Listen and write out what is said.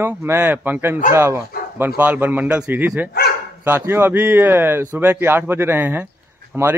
मैं पंकज मिश्रा, वनपाल वन मंडल सीधी से। साथियों, अभी सुबह के 8 बज रहे हैं। हमारी।